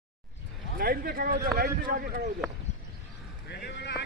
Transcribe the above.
Line पे खड़ा हो जा, लाइन पे जाके खड़ा हो जा।